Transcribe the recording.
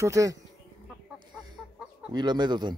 שותה. הוא ילמד אותנו.